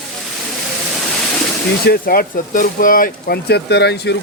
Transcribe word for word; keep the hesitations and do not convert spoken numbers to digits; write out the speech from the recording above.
तीनशे साठ, सत्तर रुपये, पंच्याहत्तर, ऐंशी रुपये.